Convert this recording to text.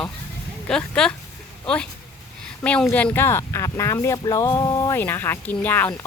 เกอะเกอะโอ้ย แม่องเดือนก็อาบน้ำเรียบร้อยนะคะ กินหญ้าอ่